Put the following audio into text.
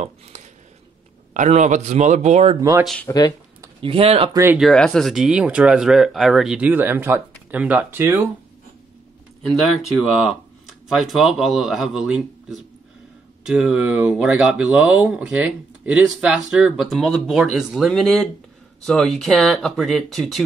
I don't know about this motherboard much, okay? You can upgrade your SSD, which I already do, the M.2 in there to 512. I'll have a link to what I got below, okay? It is faster, but the motherboard is limited, so you can't upgrade it to